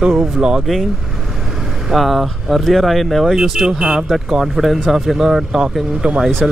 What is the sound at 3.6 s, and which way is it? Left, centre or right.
Speech, right.